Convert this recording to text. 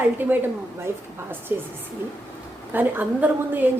ultimatum వైఫ్కి pass చేసేసి, కానీ అందరి ముందు ఏం